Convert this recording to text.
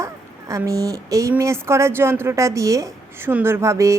আমি এই ম্যাশ করার যন্ত্রটা দিয়ে সুন্দরভাবে।